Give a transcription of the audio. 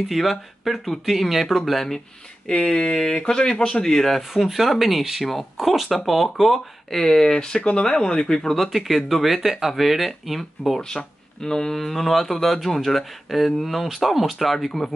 Per tutti i miei problemi. E cosa vi posso dire? Funziona benissimo, costa poco e secondo me è uno di quei prodotti che dovete avere in borsa. Non ho altro da aggiungere. Non sto a mostrarvi come funziona.